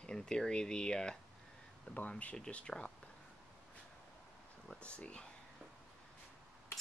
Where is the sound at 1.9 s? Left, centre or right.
Left.